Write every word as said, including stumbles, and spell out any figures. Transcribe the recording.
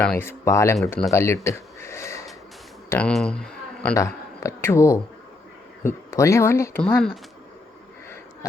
ആണ് ഗൈസ് പാലം കിട്ടുന്ന കല്ലിട്ട്. ടങ്. കണ്ടാ പറ്റുമോ? പോലെ പോലെ ചുമ്മാ.